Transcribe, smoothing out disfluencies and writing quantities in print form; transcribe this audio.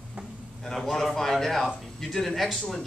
And I want to find out, you did an excellent